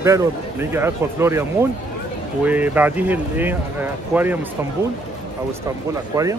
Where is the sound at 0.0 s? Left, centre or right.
Centre.